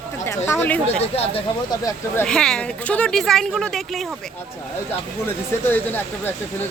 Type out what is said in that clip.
দেন তাহলেই হবে। দেখে আর দেখাবো, তারপরে একটা করে একটা। হ্যাঁ, শুধু ডিজাইনগুলো দেখলেই হবে। আচ্ছা, এই যে আপনি বলে দিচ্ছে তো, এই জন্য একটা করে একটা ফেলে।